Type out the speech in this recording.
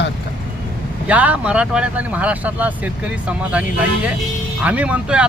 आहात का? या मराठवाड्यात आणि महाराष्ट्रातला शेतकरी समाधानी नाही आहे. आम्ही म्हणतोय.